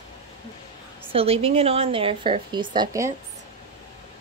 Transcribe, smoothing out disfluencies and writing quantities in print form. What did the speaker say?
So leaving it on there for a few seconds.